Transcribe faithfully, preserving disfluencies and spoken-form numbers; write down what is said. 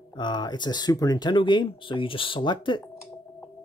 Uh, it's a Super Nintendo game, so you just select it.